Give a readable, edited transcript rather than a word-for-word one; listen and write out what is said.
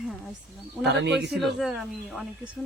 হ্যাঁ, আসছিলাম। ওনারা কইছিল যে আমি অনেক কিছু।